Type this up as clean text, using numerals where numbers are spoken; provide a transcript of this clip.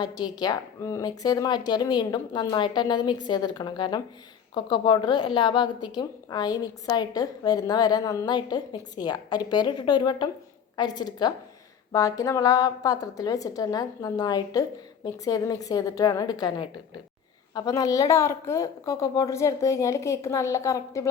മാറ്റി വയ്ക്കുക. മിക്സ് ചെയ്ത് മാറ്റിയാലും വീണ്ടും നന്നായിട്ട് തന്നെ അത് മിക്സ് ചെയ്തെടുക്കണം. കാരണം കൊക്കോ പൗഡർ എല്ലാ ഭാഗത്തേക്കും ആയി മിക്സായിട്ട് വരുന്ന വരെ നന്നായിട്ട് മിക്സ് ചെയ്യുക. അരിപ്പയിലിട്ടിട്ട് ഒരു വട്ടം അരിച്ചെടുക്കുക. ബാക്കി നമ്മൾ ആ പാത്രത്തിൽ വെച്ചിട്ട് തന്നെ നന്നായിട്ട് മിക്സ് ചെയ്തിട്ട് വേണം എടുക്കാനായിട്ട്. അപ്പോൾ നല്ല dark cocoa powder ചേർത്ത് കഴിഞ്ഞാൽ കേക്ക് നല്ല കറക്റ്റ്.